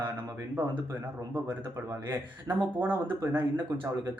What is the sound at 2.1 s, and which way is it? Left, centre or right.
Speech, right.